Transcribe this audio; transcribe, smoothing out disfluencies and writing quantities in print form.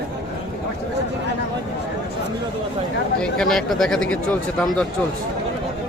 এখানে একটা দেখা দেখি চলছে, দাম দর চলছে।